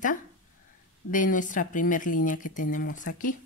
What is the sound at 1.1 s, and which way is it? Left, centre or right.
Speech, left.